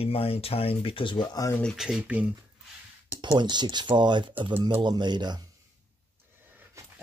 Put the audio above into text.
Maintained because we're only keeping 0.65 of a millimeter.